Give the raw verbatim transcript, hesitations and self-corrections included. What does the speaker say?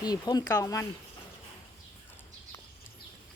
นี่พรมเก่ามัน